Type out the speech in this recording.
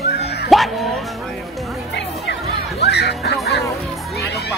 What?